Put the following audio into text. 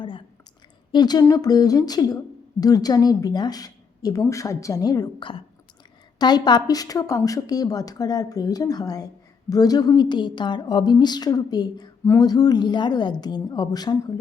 করা। এর জন্য প্রয়োজন ছিল দুর্জনের বিনাশ এবং সজ্জনের রক্ষা। তাই পাপিষ্ঠ কংসকে বধ করার প্রয়োজন হওয়ায় ব্রজভূমিতে তাঁর অবিমিশ্র রূপে মধুর লীলারও একদিন অবসান হল।